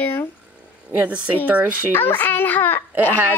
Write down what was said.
Yeah, the see-through shoes. Oh, and her. It has